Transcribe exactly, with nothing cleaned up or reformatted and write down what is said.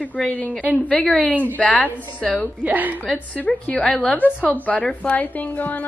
Invigorating, invigorating bath soap. Yeah, it's super cute. I love this whole butterfly thing going on.